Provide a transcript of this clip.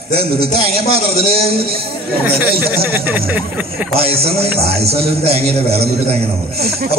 എന്തൊരു തേങ്ങ പാത്രത്തില് പായസം, പായസം ഒരു തേങ്ങയില്ല, വേറെ എന്തൊരു തേങ്ങ. അപ്പൊ.